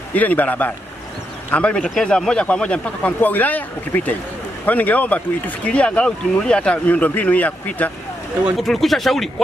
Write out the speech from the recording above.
Ile ni barabara ambayo imetokeza moja kwa moja mpaka kwa mkuu wa wilaya ukipita hivi. Kwa hiyo ningeomba tu itufikirie angalau itunulie hata miundombinu hii ya kupita. Tulikusha shauri.